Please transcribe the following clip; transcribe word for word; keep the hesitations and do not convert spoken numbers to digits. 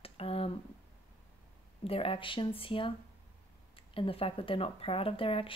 Um, their actions here and the fact that they're not proud of their actions.